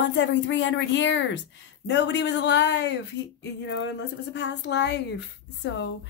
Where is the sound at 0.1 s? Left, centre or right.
Left.